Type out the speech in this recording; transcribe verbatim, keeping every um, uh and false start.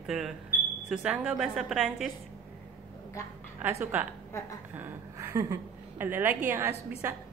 Tuh. Susah nggak bahasa Perancis? Enggak. Ah, suka? Ada lagi yang As bisa?